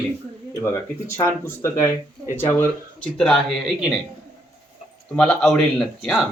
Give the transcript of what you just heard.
हे बघा, किती छान पुस्तक आहे. याच्यावर चित्र आहे, है की नाही? तुम्हाला आवडेल नक्की. हा.